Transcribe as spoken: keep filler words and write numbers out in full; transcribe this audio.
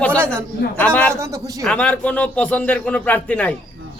বলে যান, তাহলে আমরা আমার অত্যন্ত খুশি হব। আমার কোনো পছন্দের কোনো প্রার্থী নাই।